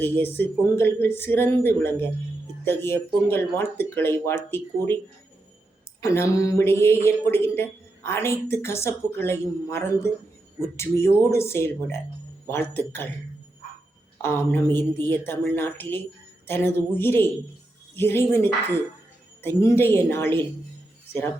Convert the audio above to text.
பொங்கல்கள் சிறந்து விளங்க இத்தகைய பொங்கல் வாழ்த்துக்களை வாழ்த்தி கூறி நம்மிடையே ஏற்படுகின்ற அனைத்து கசப்புகளையும் மறந்து ஒற்றுமையோடு செயல்பட வாழ்த்துக்கள். ஆம், நம் இந்திய தமிழ்நாட்டிலே தனது உயிரை இறைவனுக்கு இன்றைய நாளில் சிறப்பு.